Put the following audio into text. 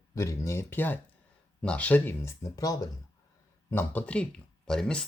дорівнює 5. Наша рівність неправильна. Нам потрібно перемістити.